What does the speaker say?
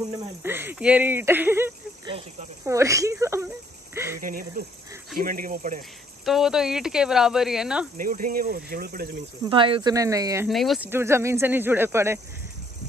ये ईंट वो रही सामने। ईंटें नहीं है, सीमेंट के वो पड़े हैं। तो वो तो ईंट के बराबर ही है ना। नहीं उठेंगे वो, जुड़े पड़े जमीन से। भाई उतने नहीं है, नहीं वो जमीन से नहीं जुड़े पड़े।